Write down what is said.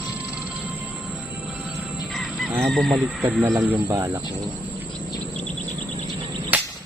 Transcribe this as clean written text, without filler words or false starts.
Ah, bumaliktad na lang yung bala ko.